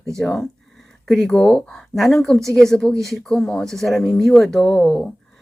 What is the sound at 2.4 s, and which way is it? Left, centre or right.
Speech, right.